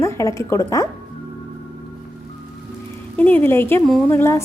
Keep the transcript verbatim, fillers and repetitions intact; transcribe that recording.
ഇളക്കി കൊടുക്കാം. ഇനി ഇതിലേക്ക് മൂന്ന് ഗ്ലാസ്.